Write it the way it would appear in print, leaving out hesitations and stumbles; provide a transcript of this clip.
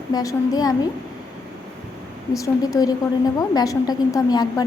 বেসন দিয়ে আমি মিশ্রণটি তৈরি করে নেব। বেসনটা কিন্তু আমি একবার